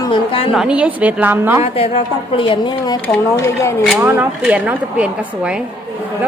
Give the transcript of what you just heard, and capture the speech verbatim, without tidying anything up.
เหมือนกัน เนาะนี่ยี่สิบเอ็ดลำเนาะ แต่เราต้องเปลี่ยนนี่ไงของน้องเยอะแยะนี่ อ๋อ น้องเปลี่ยนน้องจะเปลี่ยนก็สวย แล้ว